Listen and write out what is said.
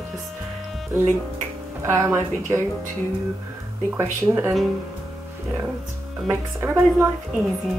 Just link my video to the question, and you know, it makes everybody's life easy.